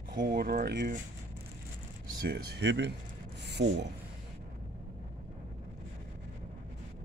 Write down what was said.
Cord right here says Hibbing 4.